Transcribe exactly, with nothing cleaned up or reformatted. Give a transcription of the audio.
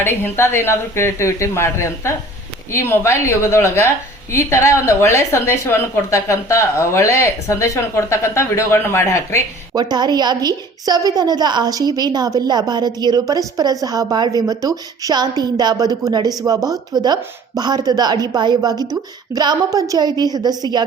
ಇಂಥದ್ದೇನಾದ್ರೂ creativity ಮಾಡ್ರಿ ಅಂತ. ಈ ಮೊಬೈಲ್ ಯುಗದೊಳಗ ಈ ತರ ಒಂದು ಒಳ್ಳೆ ಸಂದೇಶವನ್ನು ಕೊಡ್ತಕ್ಕಂಥ ಒಳ್ಳೆ ಸಂದೇಶವನ್ನು ಕೊಡ್ತಕ್ಕಂಥ ವಿಡಿಯೋಗಳನ್ನ ಮಾಡಿ ಹಾಕ್ರಿ. ಒಟ್ಟಾರೆಯಾಗಿ ಸಂವಿಧಾನದ ಆಶಯವೇ ನಾವೆಲ್ಲ ಭಾರತೀಯರು ಪರಸ್ಪರ ಸಹಬಾಳ್ವೆ ಮತ್ತು ಶಾಂತಿಯಿಂದ ಬದುಕು ನಡೆಸುವ ಮಹತ್ವದ ಭಾರತದ ಅಡಿಪಾಯವಾಗಿದ್ದು, ಗ್ರಾಮ ಪಂಚಾಯಿತಿ ಸದಸ್ಯೆಯಾಗಿ.